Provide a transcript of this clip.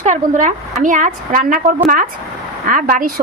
নমস্কার বন্ধুরা, আমি আজ রান্না করব মাছ আর বাড়ির।